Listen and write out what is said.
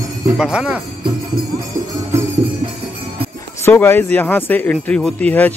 बढ़ाना। So guys यहाँ से एंट्री होती है।